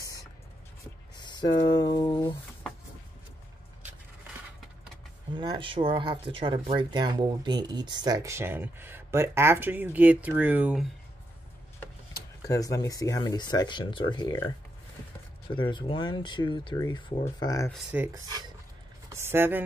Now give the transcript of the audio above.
So I'm not sure. I'll have to try to break down what will be in each section. But after you get through, because let me see how many sections are here. So there's 1, 2, 3, 4, 5, 6, 7.